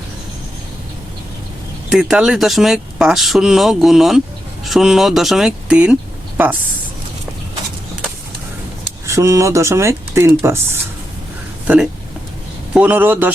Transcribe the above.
43.50 গুণন 0.35, 0.35, তাহলে 15।